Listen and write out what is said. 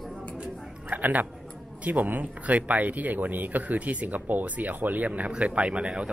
อันดับที่ผมเคยไปที่ใหญ่กว่านี้ก็คือที่สิงคโปร์ซีอควาเรียมนะครับ เคยไปมาแล้ว